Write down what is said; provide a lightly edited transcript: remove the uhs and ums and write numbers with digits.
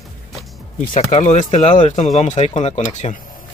Y sacarlo de este lado. Ahorita nos vamos a ir con la conexión.